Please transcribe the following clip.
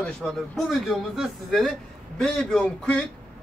Danışmanı. Bu videomuzda sizlere Baby Home Quiet.